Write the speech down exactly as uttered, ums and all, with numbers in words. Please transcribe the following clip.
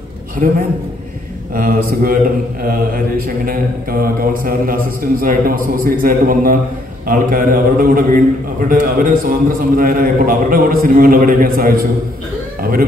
Hello മാൻ, സുഖമായിട്ടും ഹരീഷ്, അങ്ങനെ ക- കമൽ സാറിന്റെ അസിസ്റ്റൻസ് ആയിട്ടും അസോസിയേറ്റ്സ് ആയിട്ടും വന്ന ആൾക്കാർ അവരുടെ കൂടെ വീ അവരുടെ അവർ സ്വതന്ത്ര സംവിധായകരായപ്പോൾ അവരുടെ കൂടെ സിനിമകൾ അഭിനയിക്കാൻ സാധിച്ചു. അവർ.